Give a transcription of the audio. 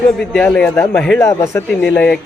ವಿಶ್ವವಿದ್ಯಾಲಯದ ಮಹಿಳಾ ವಸತಿ ನಿಲಯಕ್ಕೆ.